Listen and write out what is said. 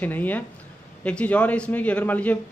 नहीं है। एक चीज़ और है इसमें कि अगर मान लीजिए।